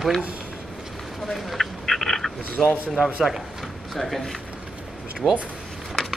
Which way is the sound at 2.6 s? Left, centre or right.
Centre.